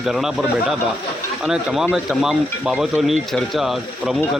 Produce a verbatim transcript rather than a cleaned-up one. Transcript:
ધરણા પર બેઠા હતા અને તમામે તમામ બાબતોની ચર્ચા પ્રમુખ.